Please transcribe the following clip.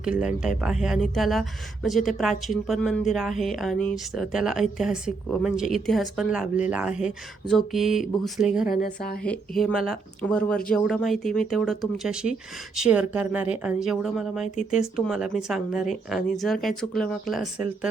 किल्ल्यां type आहे आणि त्याला म्हणजे ते प्राचीन पण मंदिर आहे आणि त्याला ऐतिहासिक म्हणजे इतिहास पण लाभलेला आहे, जो की भोसले घराण्याचा आहे. हे मला वरवर जेवढं माहिती मी तेवढं तुमच्याशी शेअर करणार आहे आणि जेवढं मला माहिती तेच तुम्हाला मी सांगणार आहे. आणि जर काही चुकलं माकलं असेल तर.